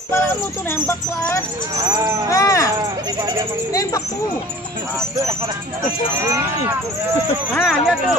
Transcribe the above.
Kepalamu tuh nembak tuh, An. Nah, nembak tuh. Nah, lihat tuh.